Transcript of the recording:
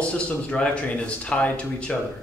System's drivetrain is tied to each other.